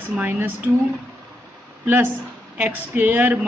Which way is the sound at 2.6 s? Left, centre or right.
Right.